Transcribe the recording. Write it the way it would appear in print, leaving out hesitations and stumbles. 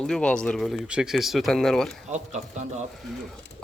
Alıyor bazıları böyle yüksek sesli ötenler var. Alt kattan rahat duyuyor.